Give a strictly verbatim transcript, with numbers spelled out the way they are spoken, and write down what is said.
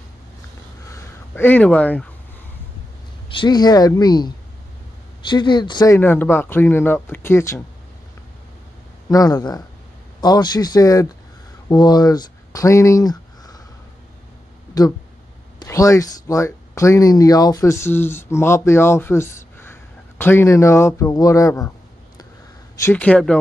Anyway, she had me. She didn't say nothing about cleaning up the kitchen. None of that. All she said was cleaning the place, like cleaning the offices, mop the office, cleaning up or whatever. She kept on.